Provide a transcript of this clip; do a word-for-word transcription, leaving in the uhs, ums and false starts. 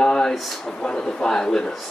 Eyes of one of the violinists.